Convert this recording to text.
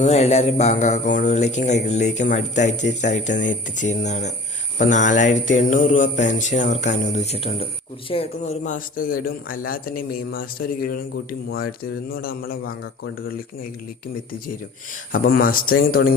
എല്ലാവരും ബാങ്ക് അക്കൗണ്ടുകളിലേക്കും കൈകളിലേക്കും അടുത്ത ആഴ്ചയായിട്ട് തന്നെ എത്തിച്ചേരുന്നതാണ്. അപ്പോൾ 4800 രൂപ പെൻഷൻ അവർക്ക് അനുവദിച്ചിട്ടുണ്ട്. കുടിശ്ശിക കിടക്കുന്ന ഒരു മാസത്തെ ഗഡുവും അല്ലാതെ തന്നെ മെയ് മാസത്തെ ഒരു ഗഡുവും കൂട്ടി 3200 നമ്മളെ ബാങ്ക് അക്കൗണ്ടുകളിലേക്കും കൈകളിലേക്കും എത്തിച്ചേരും. അപ്പം മസ്റ്ററിങ് തുടങ്ങി.